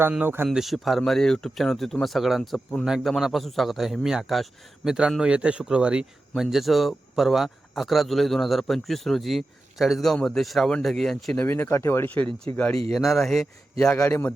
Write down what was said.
मित्रांनो, खानदेशी फार्मर या यूट्यूब चॅनलवरती तुम्हा सगळ्यांचं पुन्हा एकदा मनापासून स्वागत आहे. मी आकाश. मित्रांनो, येत्या शुक्रवारी म्हणजेच परवा 11 जुलै 2025 रोजी चाळीसगावमध्ये श्रावण ढगे यांची नवीन काठेवाडी शेळींची गाडी येणार आहे. या गाडीमध्ये.